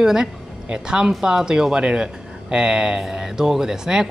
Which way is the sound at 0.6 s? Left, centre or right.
Right.